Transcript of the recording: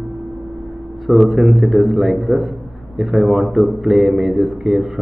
So since it is like this, if I want to play a major scale